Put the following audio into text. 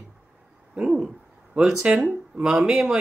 বলছেন মামে।